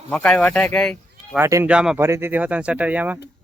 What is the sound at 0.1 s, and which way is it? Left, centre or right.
Speech, centre.